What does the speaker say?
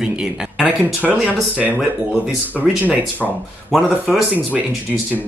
In. And I can totally understand where all of this originates from. One of the first things we're introduced to